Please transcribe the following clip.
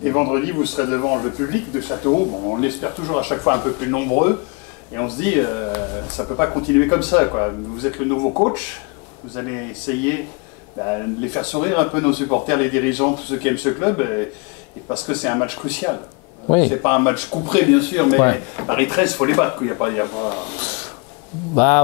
Et vendredi, vous serez devant le public de Châteauroux. Bon, on l'espère toujours à chaque fois un peu plus nombreux. Et on se dit, ça ne peut pas continuer comme ça, quoi. Vous êtes le nouveau coach, vous allez essayer de les faire sourire un peu, nos supporters, les dirigeants, tous ceux qui aiment ce club, et parce que c'est un match crucial. Oui. C'est pas un match couperet, bien sûr, mais Paris 13, il faut les battre, quoi. Il y a pas. Bah,